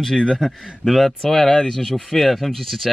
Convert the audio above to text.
دابا هاد التصويره هادي تنشوف فيها، فهمتي.